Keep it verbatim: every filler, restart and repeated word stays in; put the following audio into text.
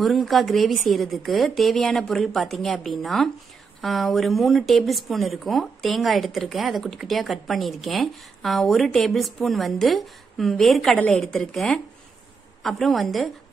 முருங்கைக்காய் கிரேவி செய்யறதுக்கு தேவையான பொருள் பார்த்தீங்க அப்படின்னா ஒரு மூணு டேபிள் ஸ்பூன் இருக்கும் தேங்காய் எடுத்திருக்கேன். அதை குட்டி குட்டியாக கட் பண்ணியிருக்கேன். ஒரு டேபிள் ஸ்பூன் வந்து வேர்க்கடலை எடுத்திருக்கேன். அப்புறம் வந்து